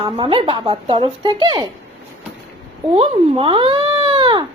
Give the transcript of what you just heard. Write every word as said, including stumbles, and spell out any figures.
মামামের বাবার তরফ থেকে। ও মা!